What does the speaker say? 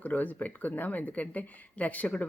రోజు పెట్టుకుందాం. ఎందుకంటే రక్షకుడు.